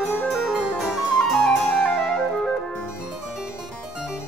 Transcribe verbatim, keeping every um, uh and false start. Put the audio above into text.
(no speech)